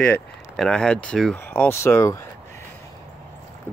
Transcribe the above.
And I had to also